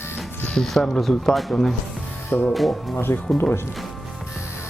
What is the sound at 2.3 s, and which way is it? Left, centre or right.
Speech, left.